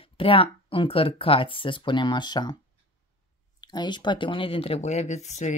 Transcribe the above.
Prea încărcați, să spunem așa. Aici poate unii dintre voi aveți